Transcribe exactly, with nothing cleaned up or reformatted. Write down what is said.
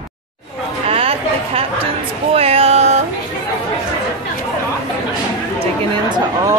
At the Captain's Boil. Digging into all.